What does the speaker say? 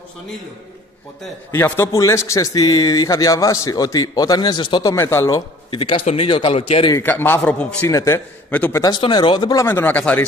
Στον ήλιο. Ποτέ. Γι' αυτό που λες, ξέρεις τι είχα διαβάσει, ότι όταν είναι ζεστό το μέταλλο, ειδικά στον ήλιο καλοκαίρι, μαύρο που ψήνεται, με το που πετάς στο νερό δεν προλαβαίνει το να καθαρίσει.